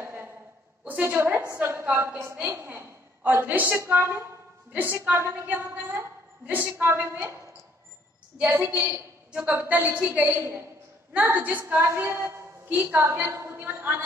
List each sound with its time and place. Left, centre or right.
0.0 s a sound: right
0.8 s a woman's voice: right
1.5 s a woman's voice: right
8.4 s a woman's voice: centre
8.7 s a woman's voice: right
9.3 s a woman's voice: right
11.7 s a woman's voice: right